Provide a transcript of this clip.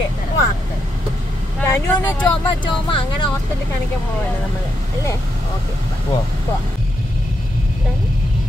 തനുവിന് ചോമ ചോമ അങ്ങനെ ഹോസ്പിറ്റലിൽ കാണിക്കാൻ പോവാണ് നമ്മള്, അല്ലേ? ഓക്കെ, പോവാം.